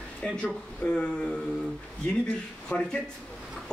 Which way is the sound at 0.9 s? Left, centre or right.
Centre.